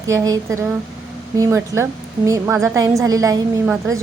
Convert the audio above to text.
आहे. तर मी म्हटलं, माझा टाईम झालेला आहे, मी मात्र.